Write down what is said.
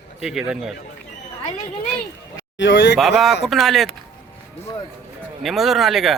ठीक आहे, धन्यवाद. बाबा कुठून आलेत? निमजवरून आले का?